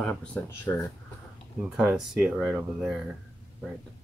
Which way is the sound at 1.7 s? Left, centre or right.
Centre.